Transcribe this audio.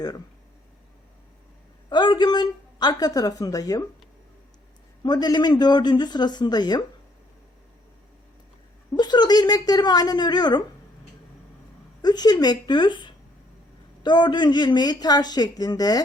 Örgümün arka tarafındayım. Modelimin dördüncü sırasındayım. Bu sırada ilmeklerimi aynen örüyorum. 3 ilmek düz, dördüncü ilmeği ters şeklinde.